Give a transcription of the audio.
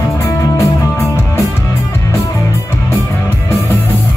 (no speech)